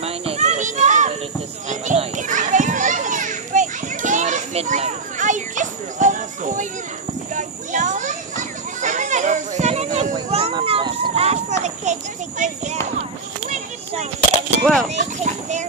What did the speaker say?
My neighborhood, we do it at this time of night. Not at midnight. I just avoided. No. Some of the grown-ups ask for the kids to give them some, and then Well, they take their.